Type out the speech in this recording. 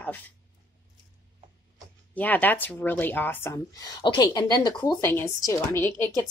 Yeah, that's really awesome. Okay, and then the cool thing is too, I mean, it gets